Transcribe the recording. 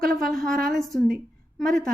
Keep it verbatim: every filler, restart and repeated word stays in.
ఫలహారాలు ఇస్తుంది. మరి.